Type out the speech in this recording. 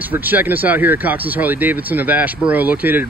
Thanks for checking us out here at Cox's Harley-Davidson of Asheboro, located